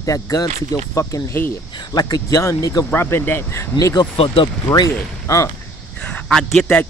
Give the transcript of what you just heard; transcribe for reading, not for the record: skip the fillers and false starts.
That gun to your fucking head. Like a young nigga robbing that nigga for the bread. I get that.